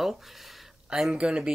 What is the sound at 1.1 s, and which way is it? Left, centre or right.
Speech, centre.